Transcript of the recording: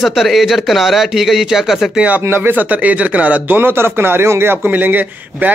70 ager किनारा है, ठीक है, ये चेक कर सकते हैं आप, 90-70 एजर किनारा, दोनों तरफ किनारे होंगे आपको मिलेंगे। बैक।